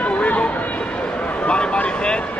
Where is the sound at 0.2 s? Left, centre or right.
Left.